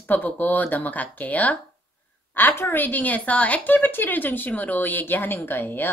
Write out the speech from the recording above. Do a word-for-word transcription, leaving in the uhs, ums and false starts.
짚어보고 넘어갈게요. After reading에서 activity를 중심으로 얘기하는 거예요.